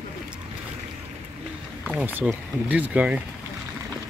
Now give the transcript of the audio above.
Oh, so this guy.